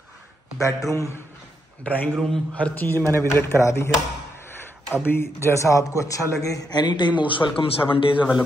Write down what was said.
Bedroom, drawing room, हर चीज़ मैंने visit करा दी है। अभी जैसा आपको अच्छा लगे, any time most welcome, 7 days available.